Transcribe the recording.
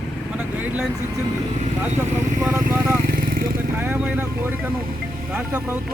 మన guide lines ఇచ్చింది. రాష్ట్ర ప్రభుత్వాల ద్వారా ఈ యొక్క న్యాయమైన కోరికను రాష్ట్ర ప్రభుత్వం.